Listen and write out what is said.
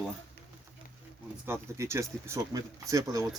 Можна сказати, такий чистий пісок. Ми тут підсипали.